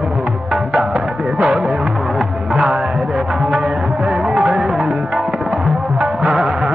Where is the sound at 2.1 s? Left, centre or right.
Centre.